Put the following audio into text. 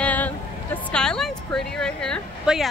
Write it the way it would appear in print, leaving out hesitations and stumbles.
And the skyline's pretty right here. But yeah,